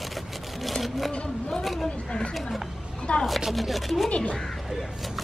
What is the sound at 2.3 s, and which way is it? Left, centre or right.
Speech, centre.